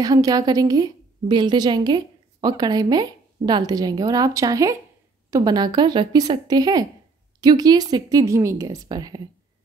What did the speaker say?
हम क्या करेंगे, बेलते जाएंगे और कढ़ाई में डालते जाएंगे। और आप चाहें तो बनाकर रख भी सकते हैं, क्योंकि ये सिकती धीमी गैस पर है।